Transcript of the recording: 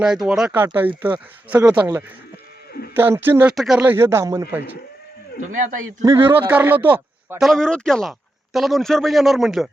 आहेत, वडा काटा इथं सगळं चांगलं आहे. त्यांची नष्ट करायला हे धामण पाहिजे. तुम्ही आता इथं मी विरोध करला तो, त्याला विरोध केला, त्याला 200 रुपये घेणार म्हटलं.